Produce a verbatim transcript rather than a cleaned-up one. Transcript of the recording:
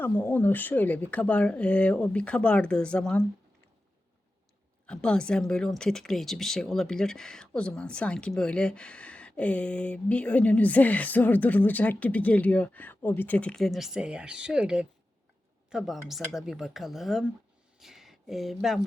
Ama onu şöyle bir kabar, e, o bir kabardığı zaman bazen böyle onu tetikleyici bir şey olabilir. O zaman sanki böyle e, bir önünüze zor durulacak gibi geliyor. O bir tetiklenirse eğer. Şöyle tabağımıza da bir bakalım. E, ben